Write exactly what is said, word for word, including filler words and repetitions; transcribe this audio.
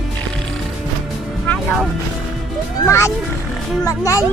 Hello. Man, man.